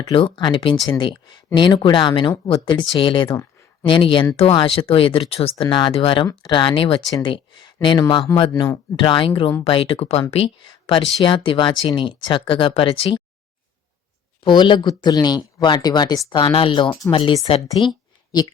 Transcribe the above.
అనిపించింది. నేను కూడా ఆమెను ఒత్తిడి చేయలేదు. నేను ఎంతో ఆశతో ఎదురుచూస్తున్న ఆదివారం రానే వచ్చింది. నేను మహ్మద్ను డ్రాయింగ్ రూమ్ బయటకు పంపి పర్షియా తివాచీని చక్కగా పరిచి పూల గుత్తుల్ని వాటి వాటి స్థానాల్లో మళ్ళీ సర్ది.